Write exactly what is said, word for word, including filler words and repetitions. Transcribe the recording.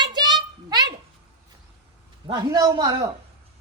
હેડ. નહીં ના મારે.